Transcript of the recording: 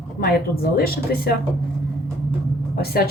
Має тут залишитися. А вся